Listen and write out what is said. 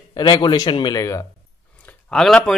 Regulation मिलेगा। अगला point.